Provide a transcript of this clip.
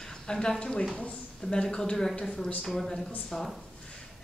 I'm Dr. Waples, the medical director for Restore Medical Spa.